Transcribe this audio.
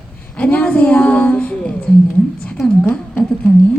안녕하세요. 네, 저희는 차가움과 따뜻함이.